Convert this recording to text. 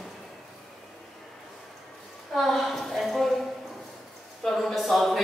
এখন প্রবলেমটা সলভ হয়ে।